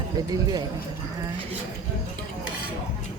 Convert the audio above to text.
ไปเรื่อยๆนะคะ